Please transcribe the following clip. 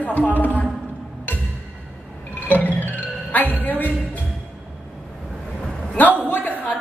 ค่ะฝ่าบาท ไอ้เทวิน เงาหัวจะขาด